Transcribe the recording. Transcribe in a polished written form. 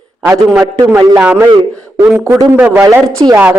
அது மட்டுமல்லாமல் உன் குடும்ப வளர்ச்சியாக.